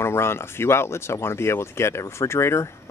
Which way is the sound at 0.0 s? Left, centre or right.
Left.